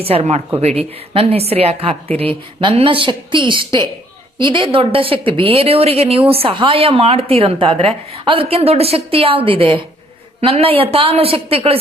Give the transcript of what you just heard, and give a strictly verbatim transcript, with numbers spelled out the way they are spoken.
ಬೇಜಾರು ಮಾಡ್ಕೋಬೇಡಿ. ನನ್ನ ಹೆಸರು ಯಾಕೆ ಹಾಕ್ತೀರಿ? ನನ್ನ ಶಕ್ತಿ ಇಷ್ಟೇ, ಇದೇ ದೊಡ್ಡ ಶಕ್ತಿ. ಬೇರೆಯವರಿಗೆ ನೀವು ಸಹಾಯ ಮಾಡ್ತೀರಂತಾದ್ರೆ ಅದಕ್ಕಿಂತ ದೊಡ್ಡ ಶಕ್ತಿ ಯಾವುದಿದೆ? ನನ್ನ ಯಥಾನುಶಕ್ತಿ.